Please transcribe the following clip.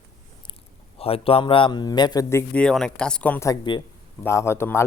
হয়তো আমরা ম্যাপের দিক দিয়ে অনেক কাজ কম থাকবে বা হয়তো।